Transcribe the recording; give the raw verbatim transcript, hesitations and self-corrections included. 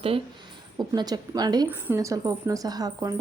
ಮತ್ತು ಉಪ್ಪನ್ನ ಚೆಕ್ ಮಾಡಿ ಇನ್ನೊಂದು ಸ್ವಲ್ಪ ಉಪ್ಪನ್ನು ಸಹ ಹಾಕ್ಕೊಂಡು.